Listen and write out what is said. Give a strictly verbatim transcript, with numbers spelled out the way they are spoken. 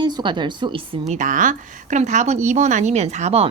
인수가 될 수 있습니다. 그럼 답은 이 번 아니면 사 번.